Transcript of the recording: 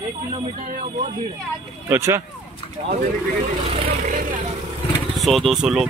1 kilometre है, बहुत भीड़ है। अच्छा, 100-200 लोग।